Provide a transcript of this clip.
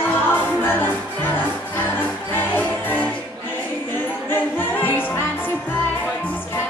These fancy things.